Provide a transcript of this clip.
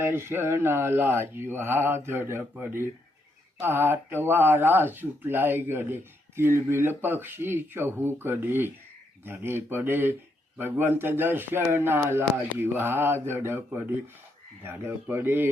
दर्शनाला जीव हा धडपडे. पहाट वारा सुटलाय गडे, किलबिल पक्षी चहूकडे. धडे पडे भगवंत दर्शनाला जीव हा धडपडे, धडपडे.